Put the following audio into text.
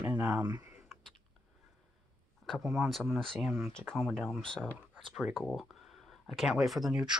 In a couple months, I'm gonna see him at Tacoma Dome, so that's pretty cool. I can't wait for the new